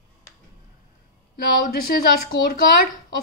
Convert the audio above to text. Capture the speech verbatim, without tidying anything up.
Now this is our scorecard of